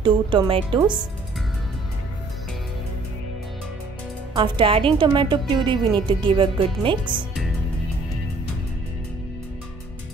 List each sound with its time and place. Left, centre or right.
0.0 s a woman's voice: centre
4.4 s a woman's voice: centre